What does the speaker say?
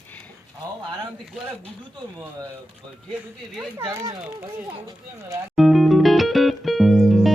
હા, આરામથી ગોરા ગુડું તો જે સુધી રેલિંગ ચાલીને પછી થોડું.